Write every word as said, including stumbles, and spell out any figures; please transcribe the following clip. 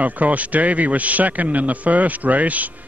Of course, Davy was second in the first race.